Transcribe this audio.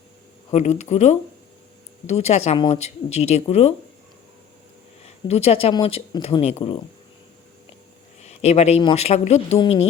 হলুদ গুঁড়ো, 2 চা চামচ জিরে গুঁড়ো, 2 চা চামচ ধনে গুঁড়ো। এবার এই মশলাগুলো 2 মিনিট।